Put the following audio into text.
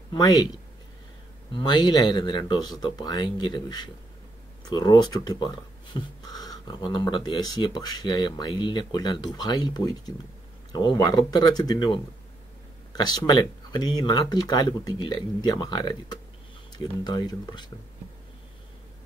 മയിലായിരുന്നു 2 ദിവസത്തെ ഭയങ്കര വിഷയം. ഫിറോസ് ചുട്ടിപ്പാറ അവൻ നമ്മുടെ ദേശീയ പക്ഷിയായ മയിലിനെ കൊല്ലാൻ ദുബായിൽ പോയിരിക്കുന്നു. അവൻ വറുത്തരച്ച് തിന്നുവന്ന്. കശ്മലൻ, അവൻ ഈ നാട്ടിൽ കാല് കുത്തിക്കില്ല ഇന്ത്യ മഹാരാജ്യത്ത്. എന്തായിരുന്നു പ്രശ്നം?